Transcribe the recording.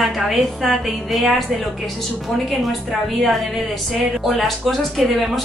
La cabeza de ideas de lo que se supone que nuestra vida debe de ser o las cosas que debemos